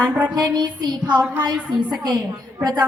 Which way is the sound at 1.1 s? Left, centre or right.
Centre.